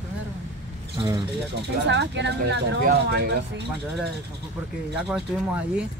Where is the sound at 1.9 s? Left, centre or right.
Right.